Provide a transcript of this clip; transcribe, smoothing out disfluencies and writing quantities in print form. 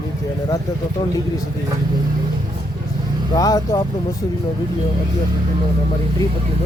નીચે અને રાતે તો 3 ડિગ્રી સુધી ગઈ. તો આ હતો આપણો મસૂરીનો વિડીયો અત્યાર સુધીનો અને અમારી ટ્રીપ હતી.